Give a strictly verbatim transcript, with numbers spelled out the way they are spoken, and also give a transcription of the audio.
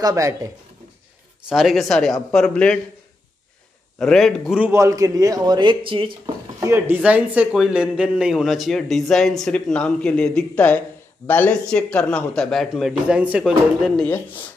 का बैट है सारे के सारे, upper blade red गुरु बॉल के लिए। और एक चीज़ कि ये डिज़ाइन से कोई लेन देन नहीं होना चाहिए, डिज़ाइन सिर्फ नाम के लिए दिखता है, बैलेंस चेक करना होता है बैट में, डिज़ाइन से कोई लेन देन नहीं है।